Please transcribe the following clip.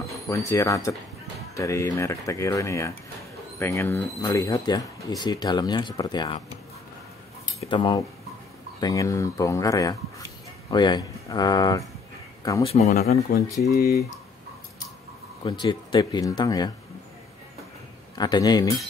Kunci ratchet dari merek Tekiro ini ya. Pengen melihat ya isi dalamnya seperti apa. Kita mau pengen bongkar ya. Oh ya, kamus menggunakan kunci T bintang ya. Adanya ini.